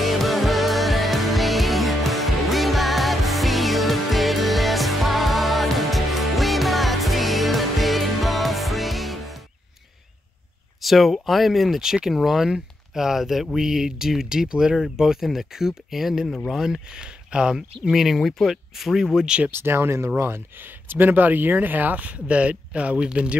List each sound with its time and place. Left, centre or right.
0.0 s music: centre
10.8 s speech: centre
17.6 s speech: centre
19.1 s speech: centre
19.6 s speech: right; by 23.3 s centre